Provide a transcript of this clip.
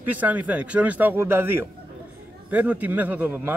Πίστα να μην φαίνεται, ξέρω είναι στα 82. Παίρνω τη μέθοδο.